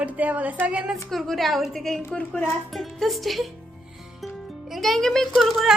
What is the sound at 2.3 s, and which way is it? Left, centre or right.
Speech, left.